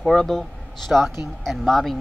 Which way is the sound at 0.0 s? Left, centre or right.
Centre.